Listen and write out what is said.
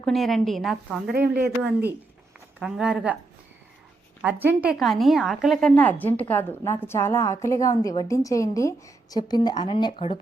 రండి, నాకు తొందరేం లేదు అంది కంగారుగా. అర్జెంటే కానీ ఆకలి కన్నా అర్జెంటు కాదు. నాకు చాలా ఆకలిగా ఉంది, వడ్డించేయండి చెప్పింది అనన్య కడుపు.